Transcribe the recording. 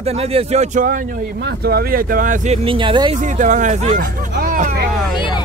Tenés 18 años y más todavía y te van a decir niña Daisy y te van a decir.